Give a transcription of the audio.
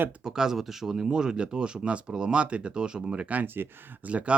Показувати, що вони можуть, для того, щоб нас проламати, для того, щоб американці злякали.